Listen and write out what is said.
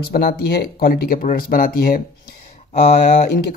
बनाती है, क्वालिटी के प्रोडक्ट्स बनाती है। इनके।